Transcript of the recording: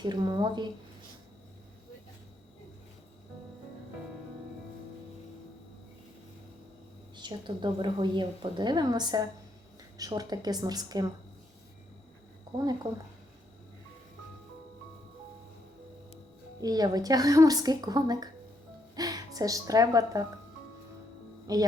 Фірмові. Що тут доброго є, подивимося. Шортики з морським коником. І я витягую морський коник. Це ж треба так. І я